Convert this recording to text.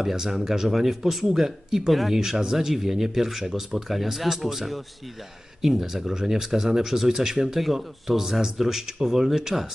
Zaangażowanie w posługę i pomniejsza zadziwienie pierwszego spotkania z Chrystusem. Inne zagrożenie wskazane przez Ojca Świętego to zazdrość o wolny czas.